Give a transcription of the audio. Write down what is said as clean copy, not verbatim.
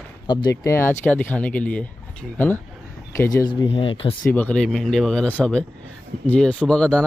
अब देखते हैं आज क्या दिखाने के लिए है ना। केजेस भी हैं, खस्सी बकरे मेंढे वगैरह सब है। ये सुबह का दाना।